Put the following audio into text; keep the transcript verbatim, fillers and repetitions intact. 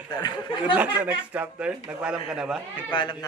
Good luck sa next chapter. Nagpaalam ka na ba? Nagpaalam na.